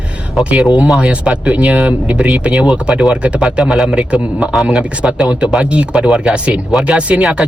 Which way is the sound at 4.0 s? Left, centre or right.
Centre.